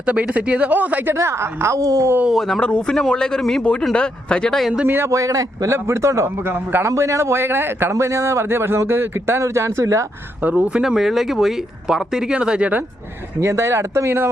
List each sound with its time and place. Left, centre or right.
0.0 s speech: centre
1.1 s a man's voice: right
1.8 s a man's voice: right
2.3 s speech: centre
2.6 s speech: centre
5.0 s a man's voice: right
5.7 s a man's voice: right
6.2 s a man's voice: right
6.8 s a man's voice: right
9.4 s speech: right
10.5 s speech: centre
13.4 s a man's voice: right